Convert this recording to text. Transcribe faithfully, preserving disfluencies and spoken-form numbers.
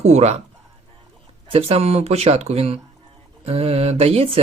Кура. Це в самому початку він е, дається.